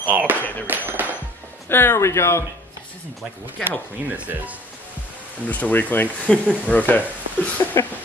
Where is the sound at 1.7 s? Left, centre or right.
Left.